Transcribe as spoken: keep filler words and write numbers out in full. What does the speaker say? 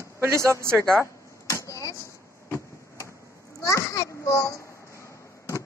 Police officer ka? Yes. What wrong?